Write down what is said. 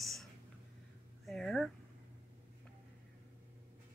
There.